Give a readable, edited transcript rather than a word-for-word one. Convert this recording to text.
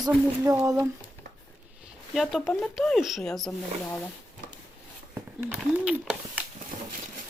Замовляла. Я то пам'ятаю, що я замовляла. Угу.